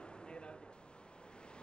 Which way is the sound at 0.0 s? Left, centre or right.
Left.